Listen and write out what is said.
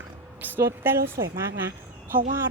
รถได้รถสวยมากนะ เพราะว่า